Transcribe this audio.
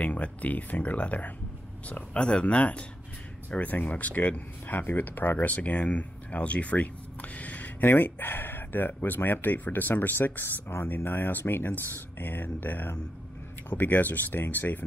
With the finger leather. So other than that, everything looks good. Happy with the progress again, algae free. Anyway, that was my update for December 6th on the Nyos maintenance, and hope you guys are staying safe.